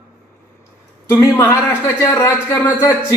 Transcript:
तुम्ही महाराष्ट्राच्या राजकारणाचा.